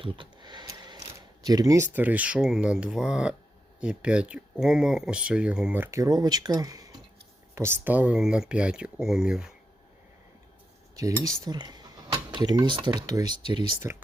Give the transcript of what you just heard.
Тут термістор йшов на 2,5 Ома, ось його маркировочка. Поставив на 5 омів. Тиристор, термістор, то есть тиристор.